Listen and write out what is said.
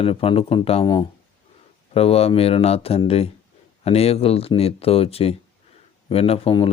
పండుకుంటామో ప్రభువా, మీరు నా తండ్రి అనేకులు నీతో వచ్చి విన్నపములు.